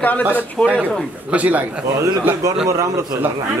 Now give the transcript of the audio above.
हस्, thank you, खुसी लाग्यो। हजुरले त्यो गर्नुभयो, राम्रो छ।